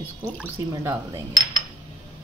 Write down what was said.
इसको उसी में डाल देंगे।